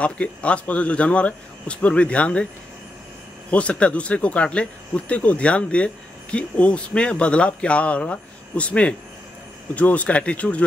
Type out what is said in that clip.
आपके आसपास जो जानवर है उस पर भी ध्यान दें, हो सकता है दूसरे को काट ले। कुत्ते को ध्यान दे कि वो उसमें बदलाव क्या आ रहा, उसमें जो उसका एटीट्यूड जो।